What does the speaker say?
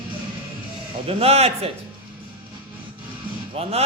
11. 12.